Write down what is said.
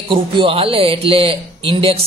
રૂપિયો હાલે એટલે ઇન્ડેક્સ.